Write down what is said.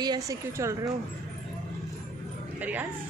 ऐसे क्यों चल रहे हो? रियाज?